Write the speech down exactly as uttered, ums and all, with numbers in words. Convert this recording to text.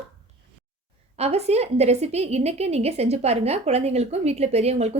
அவசியம் இந்த ரெசிபி இன்றைக்கே நீங்கள் செஞ்சு பாருங்கள். குழந்தைங்களுக்கும் வீட்டில் பெரியவங்களுக்கும்.